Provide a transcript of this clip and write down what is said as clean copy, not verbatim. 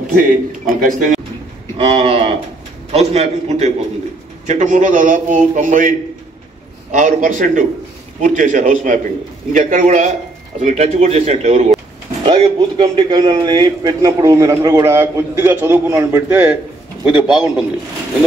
మనం ఖచ్చితంగా house mapping పూర్తి అయిపోతుంది. చిట్టమూరులో దాదాపు 96% పూర్తి చేశారు హౌస్ మ్యాపింగ్. ఇంకెక్కడ కూడా అసలు టచ్ కూడా చేసినట్లు ఎవరు కూడా. అలాగే బూత్ కమిటీ కన్వీనర్ని పెట్టినప్పుడు మీరందరూ కూడా కొద్దిగా చదువుకున్న వాళ్ళని పెడితే కొద్దిగా బాగుంటుంది.